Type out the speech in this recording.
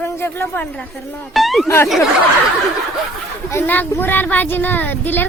औरंगजेबला पांढरा करणं. नाग मुरारबाजीनं दिलेर.